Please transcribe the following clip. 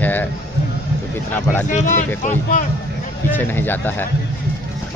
है, क्योंकि इतना बड़ा लीड लेके कोई पीछे नहीं जाता है।